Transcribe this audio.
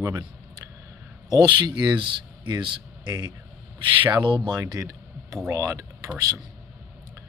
Women. All she is is a shallow-minded, broad person.